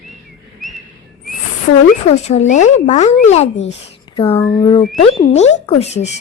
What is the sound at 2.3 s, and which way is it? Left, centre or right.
Speech, left.